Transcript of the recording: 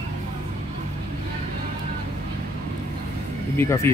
ये भी काफ़ी।